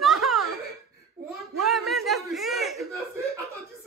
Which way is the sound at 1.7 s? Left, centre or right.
Centre.